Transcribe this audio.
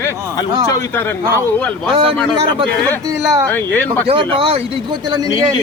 ಅಲ್ಲಿ ಹುಚ್ಚ ಹೋಯ್ತಾರೆ. ನಾವು ಅಲ್ಲಿ ವಾಸ ಮಾಡೋದು ನಿನ್ಗ್ಯಾರ ಭಕ್ತಿ ಇಲ್ಲ. ಏನ್ ಭಕ್ತಿ ಇಲ್ಲ? ದೇವ್ರ ಇದು ಗೊತ್ತಿಲ್ಲ ನಿನಗೆ. ನಿನ್ಗೆ.